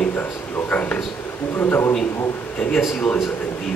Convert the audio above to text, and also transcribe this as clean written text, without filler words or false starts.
Locales un protagonismo que había sido desatendido.